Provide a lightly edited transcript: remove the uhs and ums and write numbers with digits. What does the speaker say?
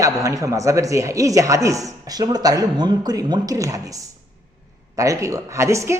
আবু হানিফা মাযহাবের যে এই যে হাদিস, আসলে মূলত তার হলো মুনকিরের হাদিস। তারা কি হাদিসকে